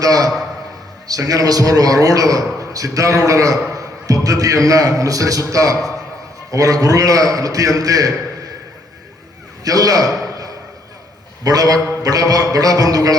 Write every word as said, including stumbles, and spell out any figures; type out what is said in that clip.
ಸಂಗನಬಸವರು ಆರೂಢ ಸಿದ್ಧಾರೂಢರ ಪದ್ಧತಿಯನ್ನು ಅನುಸರಿಸುತ್ತಾ ಅವರ ಗುರುಗಳ ಅನುತಿಯಂತೆ ಎಲ್ಲ ಬಡವ ಬಡವ ಬಡ ಬಂಧುಗಳ.